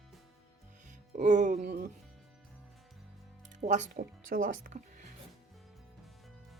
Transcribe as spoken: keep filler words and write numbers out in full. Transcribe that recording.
Ем, ластку, це ластка.